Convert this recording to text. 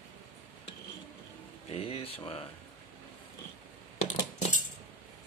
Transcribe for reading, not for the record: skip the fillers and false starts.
Habis semua.